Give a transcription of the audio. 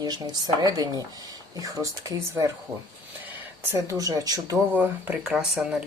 Ніжний всередині і хрусткий зверху. Це дуже чудово прикраса на.